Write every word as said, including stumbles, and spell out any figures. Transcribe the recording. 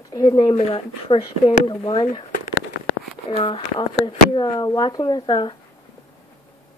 His name is uh, Trishkin the One. And uh, also, if he's uh, watching this, uh,